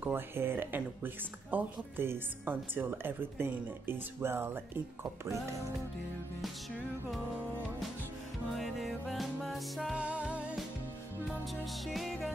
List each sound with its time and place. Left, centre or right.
0.0 s speech: right
8.5 s music: centre
9.9 s music: centre
11.2 s music: centre